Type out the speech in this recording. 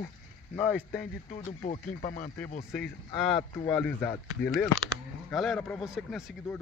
Nós tem de tudo um pouquinho para manter vocês atualizados, beleza? Galera, para você que não é seguidor